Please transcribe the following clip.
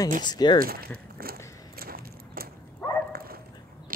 He's scared.